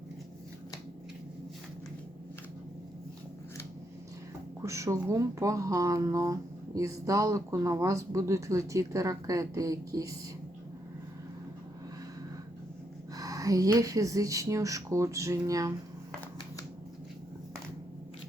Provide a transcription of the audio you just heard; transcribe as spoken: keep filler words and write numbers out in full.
Кушугум погано. І здалеку на вас будуть летіти ракети якісь. Є фізичні ушкодження.